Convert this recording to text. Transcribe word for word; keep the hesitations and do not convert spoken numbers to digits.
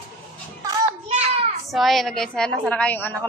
So, ayan na guys. Ayan, nasa na kayo yung anak ko.